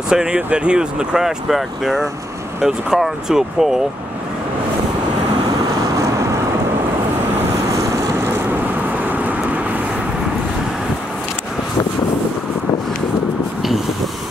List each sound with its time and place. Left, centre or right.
0.1 s speech: centre
9.1 s vehicle: right